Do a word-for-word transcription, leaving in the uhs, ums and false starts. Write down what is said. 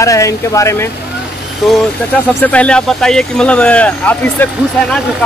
रहे हैं इनके बारे में। तो चाचा सबसे पहले आप बताइए कि मतलब आप इससे खुश हैं ना जो?